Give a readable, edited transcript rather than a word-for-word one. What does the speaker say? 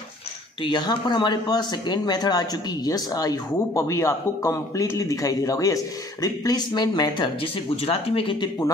तो यहाँ पर हमारे पास सेकेंड मेथड आ चुकी है। Yes, I hope अभी आपको कंप्लीटली दिखाई दे रहा होगा। Yes, replacement method जिसे गुजराती में कहते हैं।